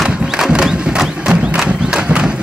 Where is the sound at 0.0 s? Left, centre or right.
Centre.